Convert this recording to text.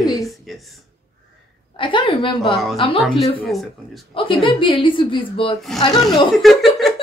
Yes. I can't remember. Oh, I was in I'm not primary school and playful. secondary school. Okay, maybe a little bit, but I don't know.